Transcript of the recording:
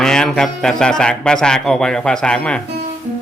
แม่นครับแต่สาสากปลาสากออกไปกับปลาสากมา